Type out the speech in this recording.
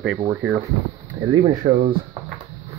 Paperwork here. And it even shows.